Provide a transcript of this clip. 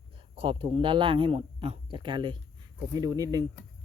ขอบถุงด้านล่างให้หมดเอาจัดการเลย ผมให้ดูนิดนึง